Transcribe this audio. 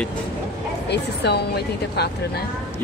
Esses são 84, né?